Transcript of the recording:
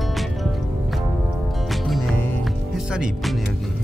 이쁘네. 햇살이 이쁘네 여기.